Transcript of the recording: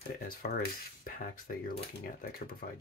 As far as packs that you're looking at that could provide